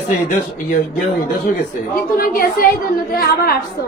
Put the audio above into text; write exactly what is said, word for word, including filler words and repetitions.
এই দেশ ইয়ে ইয়ে, এই দেশও গেছে। কিন্তু না গেছে, এই জন্য তো আবার আসছো।